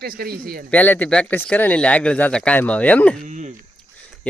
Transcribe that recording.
પહેલેથી પ્રેક્ટિસ કરે ને એટલે આગળ જતા કાયમ આવે એમ ને.